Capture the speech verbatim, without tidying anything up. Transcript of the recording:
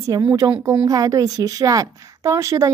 节目中公开对其示爱。当时的。